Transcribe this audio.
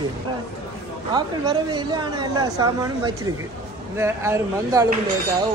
ஆட்கள் வரவே இல்லை. ஆனால் எல்லா சாமானும் வச்சிருக்கு. இந்த யாரும் வந்தாலும்.